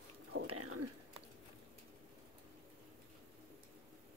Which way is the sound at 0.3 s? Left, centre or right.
Right.